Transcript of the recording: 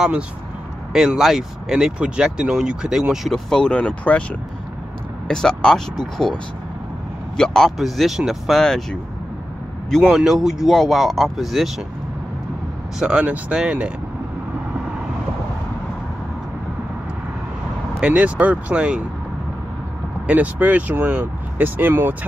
Problems in life and they project it on you because they want you to fold under pressure. It's an obstacle course. Your opposition defines you. You won't know who you are while opposition. So understand that. In this earth plane, in the spiritual realm, it's immortality.